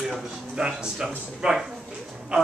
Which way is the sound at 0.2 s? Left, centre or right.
Centre.